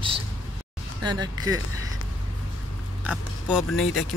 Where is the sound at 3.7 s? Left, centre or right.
Left.